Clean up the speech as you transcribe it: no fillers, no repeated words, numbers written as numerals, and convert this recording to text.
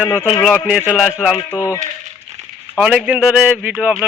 নতুন ব্লগ নিয়ে চলে আসলাম। তো অনেকদিন ধরে ভিডিও আপলোড।